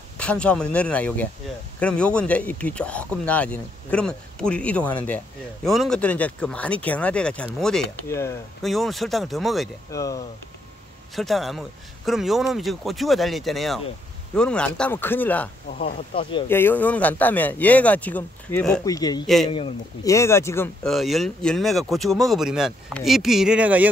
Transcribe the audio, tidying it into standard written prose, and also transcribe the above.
탄수화물이 늘어나 요게. 예. 그럼 요건 이제 잎이 조금 나아지는. 그러면 뿌리를 이동하는데 요런 것들은 이제 그 많이 경화대가 잘 못해요. 예. 그럼 요는 설탕을 더 먹어야 돼. 설탕을 안 먹어요. 그럼 요 놈이 지금 고추가 달려 있잖아요. 예. 요런 걸 안 따면 큰일 나. 아하, 따줘야. 예, 요런 거 안 따면 얘가 지금 얘 먹고 이게 예. 영향을 먹고 있어요. 얘가 지금 열매가 고추가 먹어버리면 예. 잎이 이런 애가.